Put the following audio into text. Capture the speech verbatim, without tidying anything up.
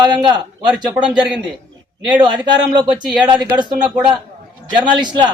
భాగంగా వారు చెప్పడం జరిగింది. నేడు అధికారంలోకి వచ్చి ఏడాది గడుస్తున్నా కూడా జర్నలిస్టుల.